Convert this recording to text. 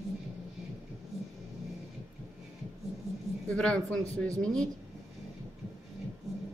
Выбираем функцию «Изменить».